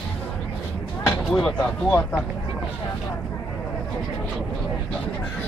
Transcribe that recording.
Kuivataan tuota.